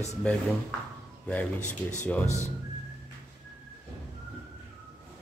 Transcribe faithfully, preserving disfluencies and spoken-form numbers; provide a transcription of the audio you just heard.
This bedroom, very spacious.